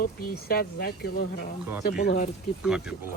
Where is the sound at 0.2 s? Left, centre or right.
Left.